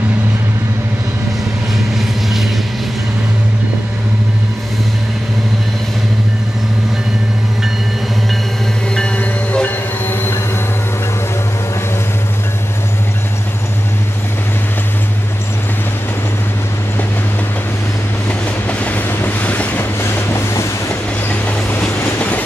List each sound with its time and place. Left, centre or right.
8.9 s train: centre
10.0 s vehicle: left
18.7 s train: left
19.0 s boat: left
21.8 s train: left